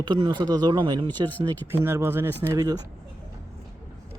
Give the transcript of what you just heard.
Oturmuyorsa da zorlamayalım. İçerisindeki pinler bazen esneyebiliyor.